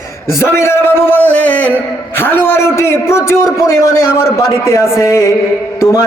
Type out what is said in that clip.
জমিদার বাবু বললেন, হালুয়া রুটি প্রচুর পরিমাণে আমার বাড়িতে আছে, তোমার।